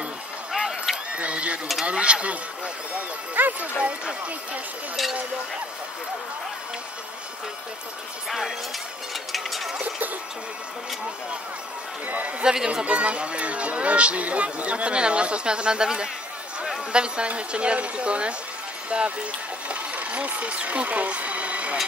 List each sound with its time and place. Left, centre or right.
0.5 s a sound: centre
1.1 s a sound: right
1.9 s speech: right
9.1 s speech: centre
9.8 s speech: right
12.1 s speech: right
12.4 s speech: centre
12.8 s speech: right